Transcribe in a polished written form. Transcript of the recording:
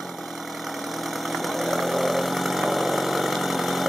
(no speech)